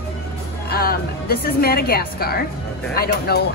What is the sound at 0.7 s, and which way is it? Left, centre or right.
A woman's voice, left.